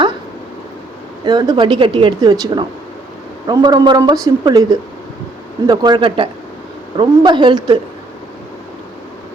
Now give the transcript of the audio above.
இதை வந்து வடிகட்டி எடுத்து வச்சுக்கணும். ரொம்ப ரொம்ப ரொம்ப சிம்பிள் இது. இந்த கொழுக்கட்டை ரொம்ப ஹெல்த்து.